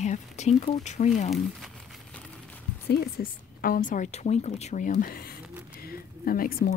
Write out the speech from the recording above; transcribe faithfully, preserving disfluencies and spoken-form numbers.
Have Tinkle Trim. See, it says, oh, I'm sorry, Twinkle Trim. That makes more